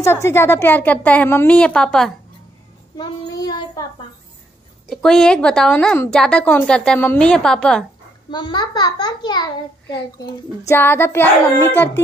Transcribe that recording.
सबसे ज्यादा प्यार करता है, मम्मी या पापा? मम्मी और पापा। कोई एक बताओ ना, ज्यादा कौन करता है, मम्मी या पापा? मम्मा पापा क्या करते हैं? ज्यादा प्यार मम्मी करती।